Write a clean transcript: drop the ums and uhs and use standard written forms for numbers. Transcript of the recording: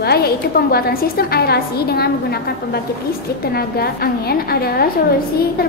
Yaitu pembuatan sistem aerasi dengan menggunakan pembangkit listrik tenaga angin adalah solusi.